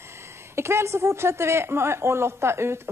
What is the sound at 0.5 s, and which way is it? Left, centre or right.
A woman's voice, right.